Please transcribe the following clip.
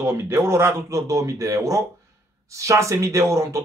2000 de euro, Radu Tudor 2000 de euro, 6000 de euro în total.